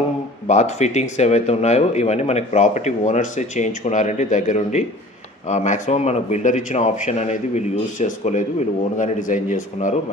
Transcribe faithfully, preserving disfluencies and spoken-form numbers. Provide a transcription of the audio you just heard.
Bath fittings ఏవైతే ఉన్నాయో ఇవన్నీ మనకి ప్రాపర్టీ ఓనర్సే చేయించుకున్నారండి దగ్గరుండి. మ్యాక్సిమం మనకు బిల్డర్ ఇచ్చిన ఆప్షన్ అనేది వీళ్ళు యూజ్ చేసుకోలేదు, వీళ్ళు ఓన్గానే డిజైన్ చేసుకున్నారు.